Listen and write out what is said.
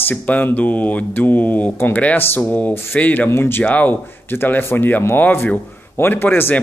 Participando do Congresso ou Feira Mundial de Telefonia Móvel, onde, por exemplo,